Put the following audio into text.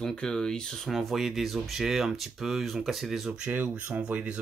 Donc ils se sont envoyés des objets un petit peu, ils ont cassé des objets ou ils se sont envoyés des